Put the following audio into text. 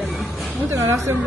ང་ཚོ་ང་རང་སེམས།